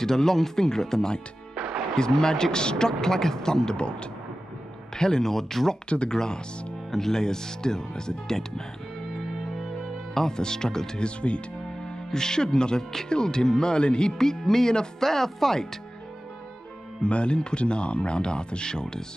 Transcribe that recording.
A long finger at the knight. His magic struck like a thunderbolt. Pellinore dropped to the grass and lay as still as a dead man. Arthur struggled to his feet. "You should not have killed him, Merlin. He beat me in a fair fight." Merlin put an arm round Arthur's shoulders.